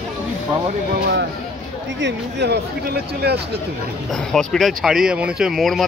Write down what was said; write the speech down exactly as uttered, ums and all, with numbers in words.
বাবারে বাবা, ঠিক আছে, নিজে হসপিটালে চলে আসলে তুমি। হসপিটাল ছাড়িয়ে মনে হচ্ছে মোড়।